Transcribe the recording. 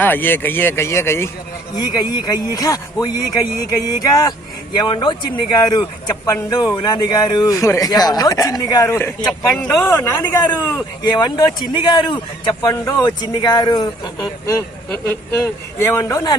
ఏక ఏక ఏక ఈ. ఈక ఈక ఈక ఓ ఈక ఈక ఈక. ఏమండో చిన్ని గారు చెప్పండో నానిగారు. ఏమండో చిన్ని గారు చెప్పండో నానిగారు. ఏమండో చిన్ని గారు చెప్పండో చిన్ని గారు. ఏమండో నాని.